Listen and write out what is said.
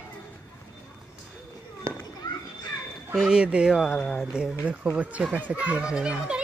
ये देव आ रहा है, देव देखो बच्चे कैसे खेल रहे हैं।